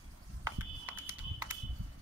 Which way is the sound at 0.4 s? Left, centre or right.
Centre.